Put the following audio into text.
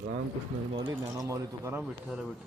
Ramakrishna Mauli, Dnyanoba Mauli Tukaram, Vitthal Vitthal.